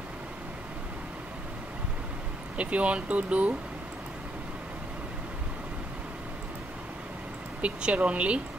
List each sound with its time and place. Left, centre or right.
2.5 s speech: right
7.6 s speech: right